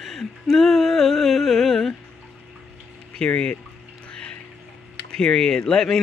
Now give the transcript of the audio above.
Period. Period. Let me